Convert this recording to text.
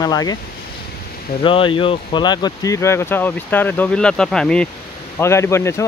लागेँ र यो खोलाको तिर रहेको छ। अब बिस्तारै दोबिल्लातर्फ हामी अगाडि बढ्नेछौँ।